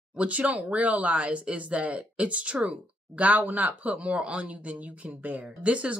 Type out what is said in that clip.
What you don't realize is that it's true. God will not put more on you than you can bear. This is